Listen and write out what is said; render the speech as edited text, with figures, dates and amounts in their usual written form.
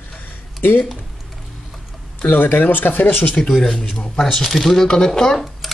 Y lo que tenemos que hacer es sustituir el mismo. Para sustituir el conector,